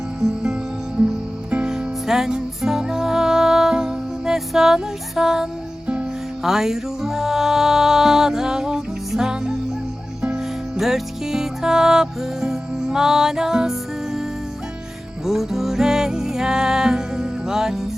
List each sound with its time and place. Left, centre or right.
1.5 s music: right
1.7 s music: centre
10.8 s music: centre